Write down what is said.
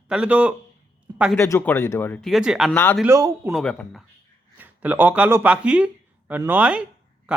তাহলে তো পাখিটা যোগ করা যেতে পারে, ঠিক আছে? আর না দিলেও কোনো ব্যাপার না। তাহলে অকালো পাখি নয়।